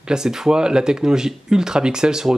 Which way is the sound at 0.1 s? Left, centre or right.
Centre.